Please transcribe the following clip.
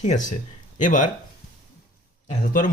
ঠিক আছে, এবার এত তো আর।